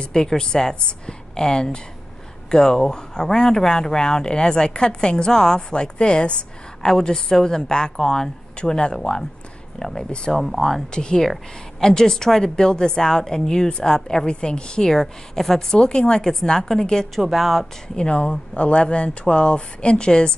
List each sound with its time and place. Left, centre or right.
0.0 s speech: centre
6.8 s speech: centre
10.4 s speech: centre
10.9 s speech: centre
14.9 s speech: centre
17.2 s speech: centre
17.9 s speech: left